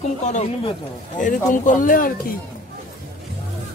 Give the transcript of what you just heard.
এরকম করো, এরকম করলে আর কি।